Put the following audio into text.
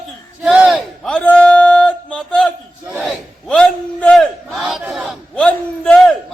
जय! भारत माता की जय! वंदे वंदे.